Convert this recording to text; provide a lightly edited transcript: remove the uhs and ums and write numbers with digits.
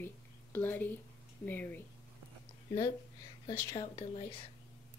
Bloody Mary. Nope. Let's try it with the lights.